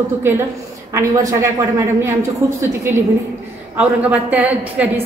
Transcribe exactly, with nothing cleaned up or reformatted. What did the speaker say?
कौतुक केलं आणि वर्षा गायकवाड मॅडमनी आमची खूप स्तुती केली म्हणे. औरंगाबाद त्या ठिकाणी.